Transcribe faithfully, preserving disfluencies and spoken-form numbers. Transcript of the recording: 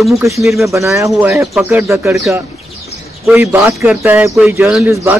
जम्मू कश्मीर में बनाया हुआ है पकड़ धकड़ का। कोई बात करता है, कोई जर्नलिस्ट बात।